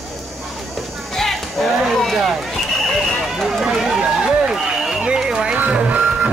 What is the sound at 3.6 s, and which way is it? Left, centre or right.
Run, centre.